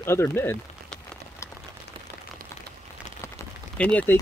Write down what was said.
Other men. And yet they